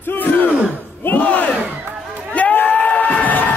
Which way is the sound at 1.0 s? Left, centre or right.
Left.